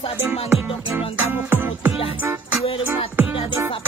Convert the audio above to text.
Sabes, manito, que no andamos como tira. Tú eres una tira de esa.